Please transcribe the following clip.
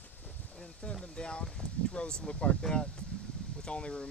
And then thin them down to rows that look like that, with only room.